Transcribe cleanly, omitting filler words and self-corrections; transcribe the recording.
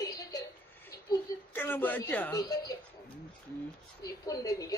敢若无爱食。日本的物件。